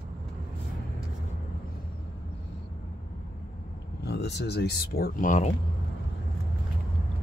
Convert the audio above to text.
Now this is a sport model.